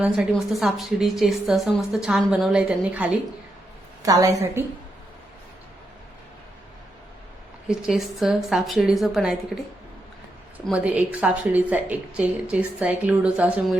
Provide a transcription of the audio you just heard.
मुलांसाठी मस्त सापशिडी, चेसचं असं मस्त छान बनवलंय त्यांनी खाली चालायसाठी. हे चेसचं, सापशिडीचं पण आहे तिकडे. मध्ये एक सापशिडीचा, एक चेसचा, एक लुडोचा असं.